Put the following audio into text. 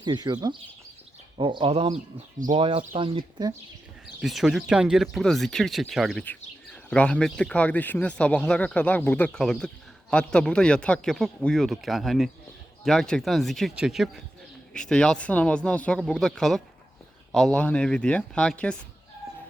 Yaşıyordu. O adam bu hayattan gitti. Biz çocukken gelip burada zikir çekerdik. Rahmetli kardeşimle sabahlara kadar burada kalırdık. Hatta burada yatak yapıp uyuyorduk yani. Hani gerçekten zikir çekip işte yatsı namazından sonra burada kalıp Allah'ın evi diye. Herkes.